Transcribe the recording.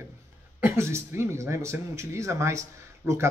os streamings, né? Você não utiliza mais locadora.